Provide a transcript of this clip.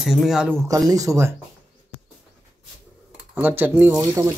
Semi आलू कल नहीं सुबह। अगर चटनी होगी तो मैं।